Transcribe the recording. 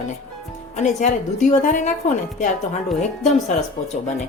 બને. અને જ્યારે દૂધી વધારે નાખો ને ત્યારે તો હાંડવો એકદમ સરસ પોચો બને.